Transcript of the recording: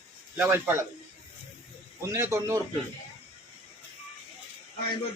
നല്ല വലിപ്പമുള്ളത്. ഒന്നിന് 90 റുപ്യ ഉള്ളൂ.